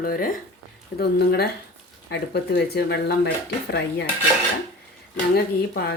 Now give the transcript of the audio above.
ഇതൊന്നും കൂടെ അടുപ്പത്ത് വെച്ച് വെള്ളം വറ്റി ഫ്രൈ ആക്കി വെക്കാം. ഞങ്ങൾക്ക് ഈ.